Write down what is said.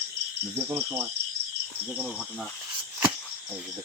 যে কোনো সময় যে কোনো ঘটনা। এই যে।